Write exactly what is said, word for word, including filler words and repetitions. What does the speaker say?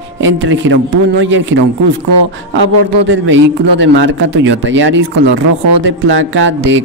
Entre el Jirón Puno y el Jirón Cusco, a bordo del vehículo de marca Toyota Yaris color rojo de placa D.